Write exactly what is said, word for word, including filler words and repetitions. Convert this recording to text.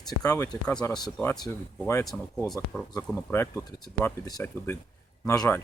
Цікавить, яка зараз ситуація відбувається навколо законопроекту тридцять два п'ятдесят один. На жаль,